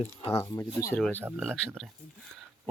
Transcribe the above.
हां, म्हणजे दुसऱ्या वेळेस आपल्या लक्षात राहील.